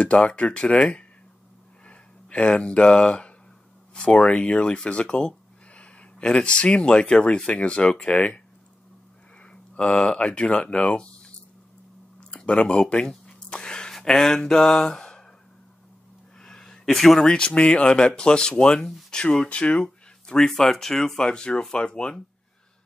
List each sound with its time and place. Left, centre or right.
0.0 s speech: centre
9.4 s speech: left
13.3 s a sound: centre
13.9 s speech: centre
16.3 s speech: centre
21.3 s speech: left